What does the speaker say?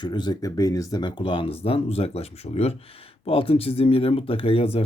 Özellikle beyninizden ve kulağınızdan uzaklaşmış oluyor. Bu altın çizdiğim yerlere mutlaka yazar.